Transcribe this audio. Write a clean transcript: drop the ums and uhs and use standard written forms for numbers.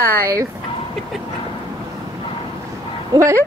Life. What?